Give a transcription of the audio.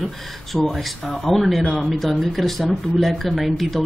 So అవును, నేను మీతో అంగీకరిస్తాను, 2,90,000.